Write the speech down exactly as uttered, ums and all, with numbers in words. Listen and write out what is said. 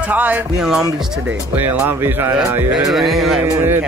Ty. We in Long Beach today. We in Long Beach right now, you feel me?